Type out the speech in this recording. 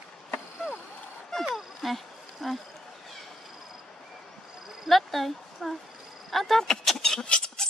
Này, lất đây. À, tấp.